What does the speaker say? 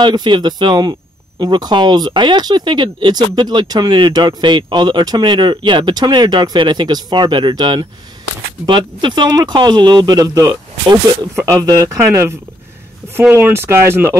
Cinematography of the film recalls, I actually think it's a bit like Terminator Dark Fate, or Terminator, yeah, but Terminator Dark Fate I think is far better done. But the film recalls a little bit of the kind of forlorn skies and the